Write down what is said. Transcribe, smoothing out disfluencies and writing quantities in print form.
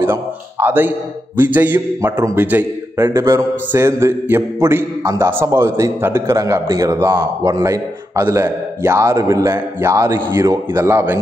அதை விஜயும் மற்றும் விஜய் ரெண்டு பேரும் சேர்ந்து எப்படி அந்த அசம்பாவிதத்தை தடுக்கிறாங்க அப்படிங்கிறது தான் ஒன்லைன். அதில் யார் வில்லன் யார் ஹீரோ இதெல்லாம்.